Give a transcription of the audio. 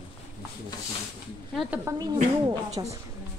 Ну, это по минимуму. Ну, сейчас.